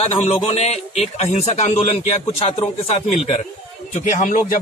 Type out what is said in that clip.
हम लोगों ने एक अहिंसक आंदोलन किया कुछ छात्रों के साथ मिलकर, क्योंकि हम लोग जब।